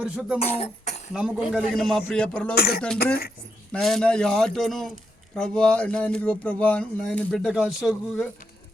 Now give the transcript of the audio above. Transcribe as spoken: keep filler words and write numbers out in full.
పరిశుద్ధము నమ్మకం కలిగిన మా ప్రియ పరలోక తండ్రి నాయన, ఈ ఆటోను ప్రభా నాయన, ఇదిగో ప్రభా నాయన, బిడ్డకు అశోకు.